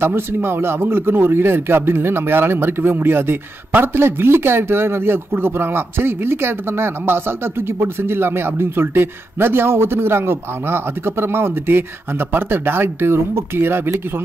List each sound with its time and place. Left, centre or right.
0.0 s a man's voice: right